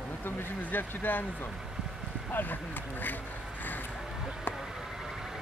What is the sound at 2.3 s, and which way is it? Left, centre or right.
Speech, left.